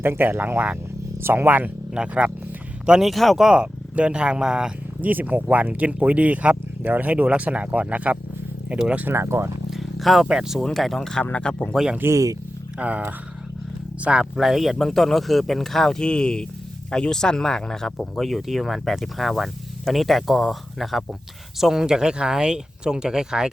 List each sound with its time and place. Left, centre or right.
0.0 s speech: right
2.0 s speech: centre
3.0 s speech: centre
3.4 s speech: centre
4.9 s speech: right
9.0 s speech: right
9.6 s a sound: centre
10.2 s speech: centre
10.6 s speech: centre
11.3 s speech: centre
12.0 s speech: right
12.8 s speech: right
14.3 s speech: centre